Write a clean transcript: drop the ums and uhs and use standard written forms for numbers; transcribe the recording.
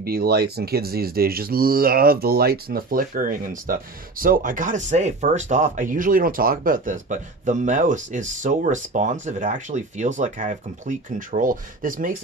Lights, and kids these days just love the lights and the flickering and stuff. So I gotta say, first off, I usually don't talk about this, but the mouse is so responsive. It actually feels like I have complete control. This makes